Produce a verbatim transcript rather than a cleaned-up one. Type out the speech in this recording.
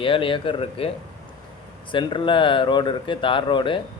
ஏழு ஏக்கர் இருக்குது. சென்டரில் ரோடு இருக்குது, தார் ரோடு.